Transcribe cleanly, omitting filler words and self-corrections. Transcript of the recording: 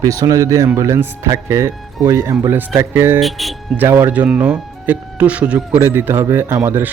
পিছনে যদি অ্যাম্বুলেন্স থাকে, ওই অ্যাম্বুলেন্সটাকে যাওয়ার জন্য একটু সুযোগ করে দিতে হবে আমাদের।